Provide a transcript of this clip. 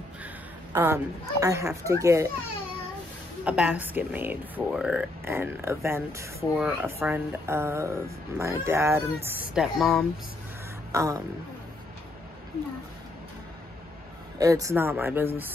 I have to get a basket made for an event for a friend of my dad and stepmom's. It's not my business.